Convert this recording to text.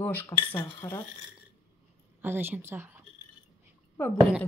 Ложка сахара. А зачем сахар? Бабуля.